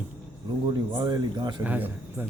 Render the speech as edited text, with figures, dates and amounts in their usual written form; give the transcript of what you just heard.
લુંગુની વાવેલી ઘાસડી એમ.